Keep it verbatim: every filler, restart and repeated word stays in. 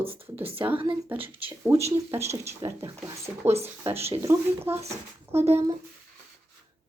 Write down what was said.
Досягнень перших учнів перших четвертих класів. Ось перший, другий клас кладемо.